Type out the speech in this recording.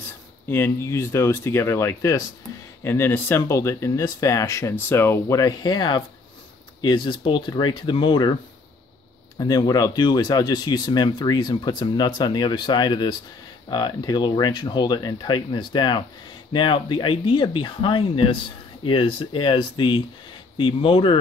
And use those together like this, and then assembled it in this fashion. So what I have is this bolted right to the motor, and then what I'll do is I'll just use some M3s and put some nuts on the other side of this, and take a little wrench and hold it and tighten this down. Now the idea behind this is as the motor